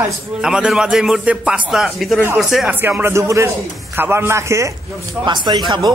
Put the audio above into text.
আমাদের মাঝে এই মুহূর্তে পাস্তা বিতরণ করছে। আজকে আমরা দুপুরের খাবার না খেয়ে পাস্তাই খাবো।